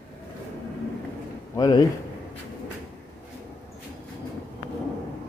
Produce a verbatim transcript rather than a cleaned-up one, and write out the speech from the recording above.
Olha aí.